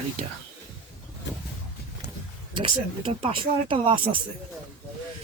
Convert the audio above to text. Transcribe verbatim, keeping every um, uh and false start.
এটা দেখছেন, এটার পাশে আর একটা লাশ আছে।